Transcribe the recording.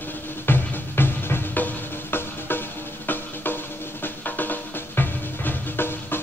(no speech)